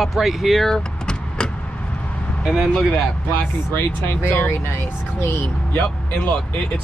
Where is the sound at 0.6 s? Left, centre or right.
Centre.